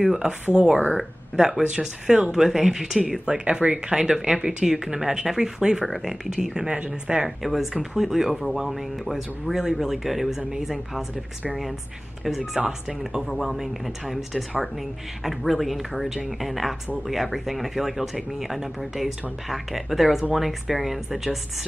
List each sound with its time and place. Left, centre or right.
0.0 s speech: centre
0.5 s speech: right
1.3 s speech: centre
2.3 s speech: centre
4.6 s speech: centre
5.6 s speech: centre
5.9 s speech: centre
7.2 s speech: centre
12.6 s speech: centre